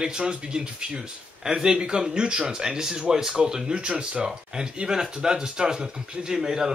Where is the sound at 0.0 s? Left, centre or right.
Right.